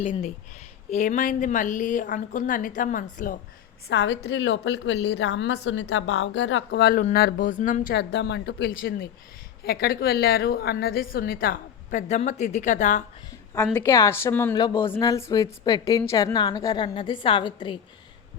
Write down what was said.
వెళ్ళింది. ఏమైంది మళ్ళీ అనుకుంది అనిత మనసులో. సావిత్రి లోపలికి వెళ్ళి రామ్మ సునీత, బావగారు అక్కవాళ్ళు ఉన్నారు, భోజనం చేద్దాం అంటూ పిలిచింది. ఎక్కడికి వెళ్ళారు అన్నది సునీత. పెద్దమ్మ తిథి కదా, అందుకే ఆశ్రమంలో భోజనాలు స్వీట్స్ పెట్టించారు నాన్నగారు అన్నది సావిత్రి.